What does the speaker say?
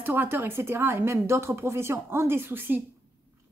Restaurateurs, etc. Et même d'autres professions ont des soucis.